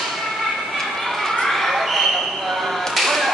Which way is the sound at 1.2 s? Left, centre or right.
Centre.